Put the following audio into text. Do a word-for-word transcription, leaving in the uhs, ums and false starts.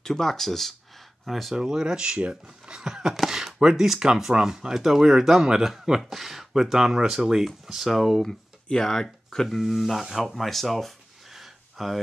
Two boxes. I said, look at that shit. Where'd these come from? I thought we were done with with, with Donruss Elite. So, yeah, I could not help myself. I